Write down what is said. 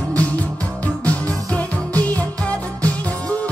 Me, you're really getting me, and everything is moving.